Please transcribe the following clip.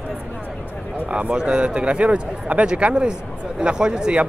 Можно фотографировать. Опять же, камера находится, я